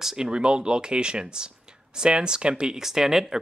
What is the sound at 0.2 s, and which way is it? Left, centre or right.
Speech, right.